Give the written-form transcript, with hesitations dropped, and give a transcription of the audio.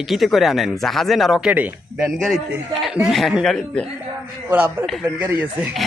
কিতে করে আনেন, জাহাজে না রকেটে? ভ্যান গাড়িতে। ভ্যান গাড়িতে। ওর আব্বার একটা ভ্যান গাড়ি আছে।